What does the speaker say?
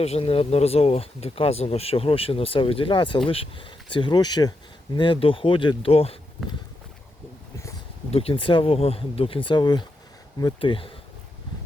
Вже неодноразово доказано, що гроші на все виділяються, лише ці гроші не доходять до кінцевої мети.